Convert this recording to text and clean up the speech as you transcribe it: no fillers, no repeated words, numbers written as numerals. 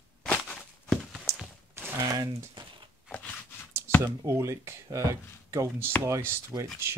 And some Orlik golden sliced, which